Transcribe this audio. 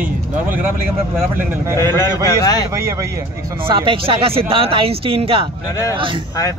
Normal graph लेकिन बराबर लगने लग गया। वही है, वही है, 109। सापेक्षता का सिद्धांत आइंस्टीन का। अरे।